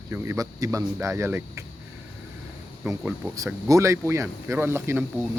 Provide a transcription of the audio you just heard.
Yung iba't ibang dialect tungkol po sa gulay po yan. Pero ang laki ng puno.